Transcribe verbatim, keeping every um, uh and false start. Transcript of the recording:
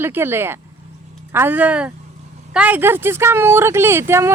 केलं या. आज काय घरचीच काम उरकली त्यामुळे.